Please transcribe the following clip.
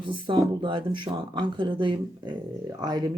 İstanbul'daydım. Şu an Ankara'dayım. Ailemin